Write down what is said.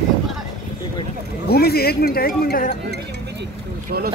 भूमि जी एक मिनट, एक मिनट जरा।